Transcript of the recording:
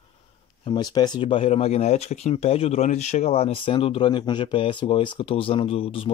É uma espécie de barreira magnética que impede o drone de chegar lá, né? Sendo o drone com GPS igual esse que eu estou usando dos